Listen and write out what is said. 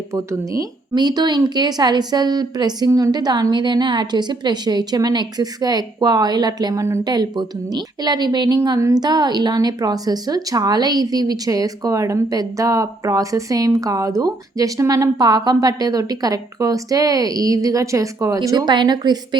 అయిపోతుంది. మీతో in case అరిసెల్ pressing ఉంటే దాని మీదైనా యాడ్ చేసి ప్రెస్ చేయొచ్చు. ఏమైనా ఎక్సెస్గా ఎక్కువ ఆయిల్ అట్లా ఏమైనా ఉంటే వెళ్ళిపోతుంది. ఇలా రిమైనింగ్ అంతా ఇలానే ప్రాసెస్. చాలా ఈజీ ఇవి చేసుకోవడం, పెద్ద ప్రాసెస్ ఏం కాదు. జస్ట్ మనం పాకం పట్టేదోటి కరెక్ట్గా వస్తే ఈజీగా చేసుకోవచ్చు. ఇవి పైన క్రిస్పీ.